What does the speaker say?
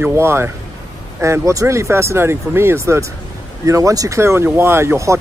Your why. And what's really fascinating for me is that, you know, once you're clear on your why, your heart